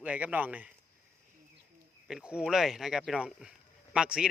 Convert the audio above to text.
เอื้อยกับน้องเนี่ย เป็นคู่เลยนะครับพี่น้อง มักสี